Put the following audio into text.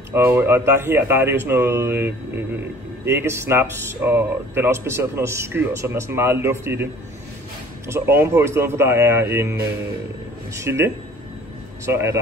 Og der her, der er det jo sådan noget æggesnaps, og den er også baseret på noget skyr, så den er sådan meget luftig i det. Og så ovenpå, i stedet for der er en gelé, så er der.